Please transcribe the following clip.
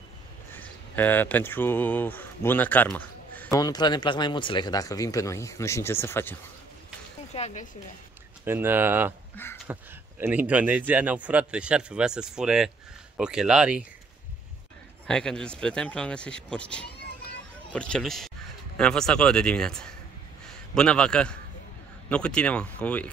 Pentru bună karma. Nu prea ne plac maimuțele, că dacă vin pe noi, nu știm ce să facem. Ce agresive. În Indonezia ne-au furat eșarfe, voia să-ți fure ochelarii. Hai că am spre templu, am găsit și porci. Porceluși. Am fost acolo de dimineață. Bună vacă! Nu cu tine, mă, cu